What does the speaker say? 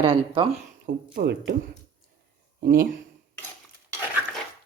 ഒരല്പം ഉപ്പ് ഇട്ടു. ഇനി.